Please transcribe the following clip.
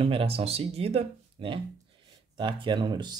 Numeração seguida, né? Tá aqui a número